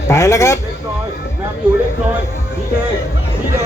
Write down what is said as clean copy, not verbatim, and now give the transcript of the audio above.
ไปแล้วครับ เล็กน้อยนำอยู่เล็กน้อยสีแดงสีแดง